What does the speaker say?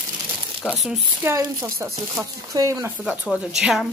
Got some scones, I've got some clotted cream, and I forgot to order jam.